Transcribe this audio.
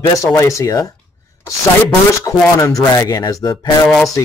Abyssalacia. Cyberse Quantum Dragon as the parallel.